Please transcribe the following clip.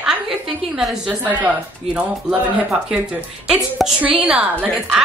I'm here thinking that it's just like a, you know, love and hip hop character. It's Trina. Like, it's